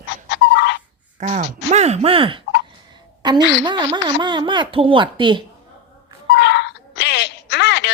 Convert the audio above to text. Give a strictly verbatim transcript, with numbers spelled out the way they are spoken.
เก้ามามา อันนี้มามามามาทุงวดติ เด้มาเด้อ